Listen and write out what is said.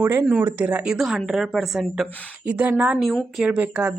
ನೋಡೇ ನೋಡ್ತೀರ, ಇದು 100%. ಇದನ್ನು ನೀವು ಕೇಳಬೇಕಾದ.